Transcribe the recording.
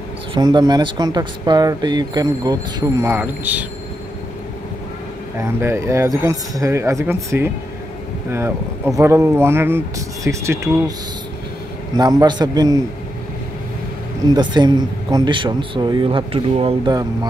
So from the manage contacts part, you can go through merge, and as you can see, overall 162 numbers have been in the same condition. So you'll have to do all the